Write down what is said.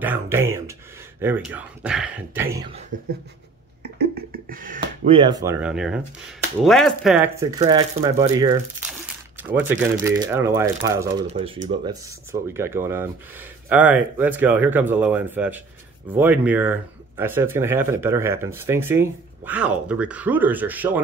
Down, damned. There we go. Damn. We have fun around here, huh? Last pack to crack for my buddy here. What's it going to be? I don't know why it piles all over the place for you, but that's what we got going on. All right, let's go. Here comes a low-end fetch. Void Mirror. I said it's going to happen. It better happen. Sphinxy. Wow, the recruiters are showing